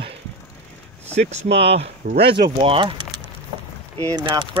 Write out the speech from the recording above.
6 Mile Reservoir in